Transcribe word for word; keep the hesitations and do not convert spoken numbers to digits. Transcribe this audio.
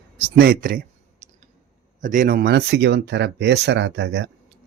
ಸ್ನೇಹಿತರೆ, ಅದೇನೋ ಮನಸ್ಸಿಗೆ ಒಂಥರ ಬೇಸರ ಆದಾಗ.